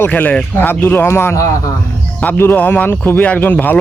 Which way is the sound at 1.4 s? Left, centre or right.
Left.